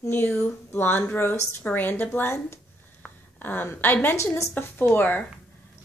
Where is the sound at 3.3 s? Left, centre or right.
Left.